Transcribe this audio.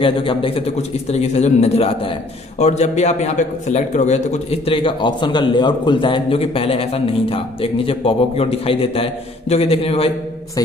जो कि आप देख सकते हो कुछ इस तरीके से जो नजर आता है। और जब भी आप यहाँ पे सेलेक्ट करोगे तो कुछ इस तरीके का ऑप्शन का लेआउट खुलता है, जो कि पहले ऐसा नहीं था। तो एक नीचे पॉपअप की ओर दिखाई देता है, जो कि देखने में भाई सही।